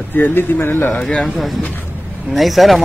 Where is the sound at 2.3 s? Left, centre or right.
Centre.